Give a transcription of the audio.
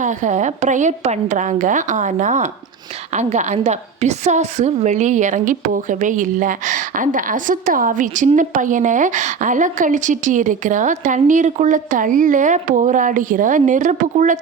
Prayer பண்ணுறாங்க. ஆனால் அங்கே அந்த பிசாசு வெளியே இறங்கி போகவே இல்லை. அந்த அசுத்த ஆவி சின்ன பையனை அலக்கழிச்சிட்டு இருக்கிற, தண்ணீருக்குள்ளே தள்ள போராடுகிற, நெருப்புக்குள்ளே.